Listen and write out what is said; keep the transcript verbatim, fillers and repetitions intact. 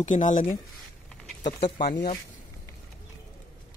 के ना लगे तब तक पानी आप।